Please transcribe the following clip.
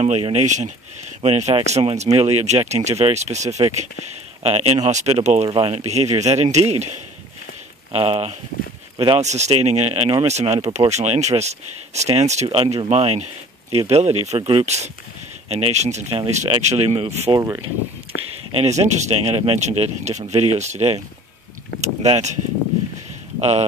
Or nation, when in fact someone's merely objecting to very specific inhospitable or violent behavior, that indeed, without sustaining an enormous amount of proportional interest, stands to undermine the ability for groups and nations and families to actually move forward. And it's interesting, and I've mentioned it in different videos today, that